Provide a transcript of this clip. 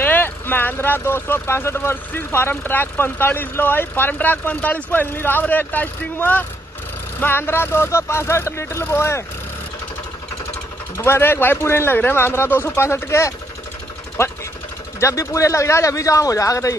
Mahindra 265 versus farm track 45 लो भाई। Farm track 45 को हिल नहीं रहा ब्रेक टेस्टिंग में। महिंद्रा 265 little boy break भाई पूरे नहीं लग रहे महिंद्रा 265 के, पर जब भी पूरे लग जाए जब भी जाम हो जाएगा।